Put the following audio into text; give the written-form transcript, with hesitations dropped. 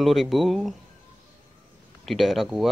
Di daerah gua.